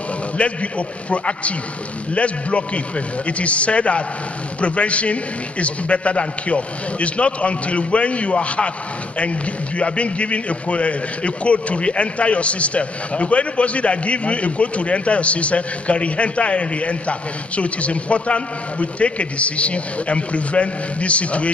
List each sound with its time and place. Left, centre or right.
0.4 s a man's voice: left